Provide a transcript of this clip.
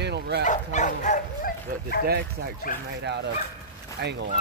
Panel wrap tunnel, but the deck's actually made out of angle.